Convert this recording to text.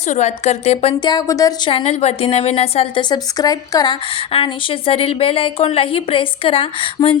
सुरुवात करते, पण त्या अगोदर चॅनलवरती नवीन असाल तर सबस्क्राईब करा आणि शेजारील बेल आयकॉनलाही प्रेस करा, म्हणजे.